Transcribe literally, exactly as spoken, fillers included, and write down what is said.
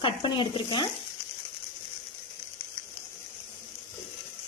Cut பண்ணி எடுத்திருக்கேன்.